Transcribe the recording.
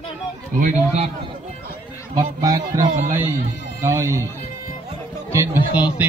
អ្វីកំសត់បត់បែនព្រះបាលីដោយចេញបសសេ។